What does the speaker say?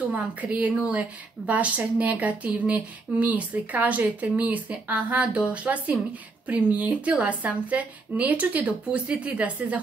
Vam krenule vaše negativne misli. Kažete misli, aha, došla si mi, primijetila sam te, neću ti dopustiti da se.